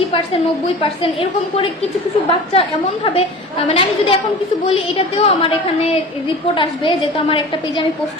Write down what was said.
80%, 90% এরকম করে কিছু কিছু বাচ্চা এমনভাবে, মানে আমি যদি এখন কিছু বলি এটাতেও আমার এখানে রিপোর্ট আসবে, যেহেতু আমার একটা পেজে আমি পোস্ট।